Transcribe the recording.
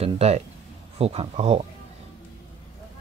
等待付款发货。